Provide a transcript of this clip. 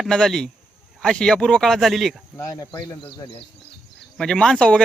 घटना झाली अशी या पूर्व काळात झालेली आहे का? नाही नाही, पहिल्यांदाच झाली अशी. म्हणजे माणसा वगैरे.